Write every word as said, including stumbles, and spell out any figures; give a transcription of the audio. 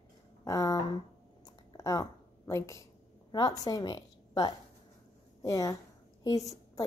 Um, oh, like, we're not the same age, but yeah, he's like.